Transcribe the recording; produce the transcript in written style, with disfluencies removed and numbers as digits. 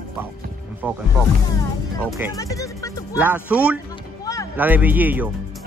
Wow. Enfoca, enfoca. Ok. La azul, la de Billillo.